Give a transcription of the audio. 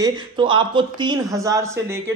तो आपको 3000 से लेके।